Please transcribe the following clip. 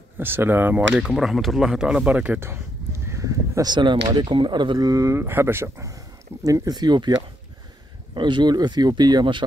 السلام عليكم ورحمة الله تعالى وبركاته. السلام عليكم من أرض الحبشة، من إثيوبيا، عجول إثيوبية ما شاء.